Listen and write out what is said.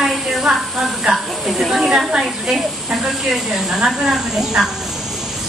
体重はわずか手のひらサイズで197グラムでした。